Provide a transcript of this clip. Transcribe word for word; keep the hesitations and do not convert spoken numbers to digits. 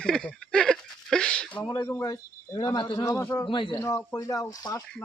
আসসালামু আলাইকুম গাইস। এগুলো মাত্র সময় ঘুমাই যায়। পয়লা ফার্স্ট।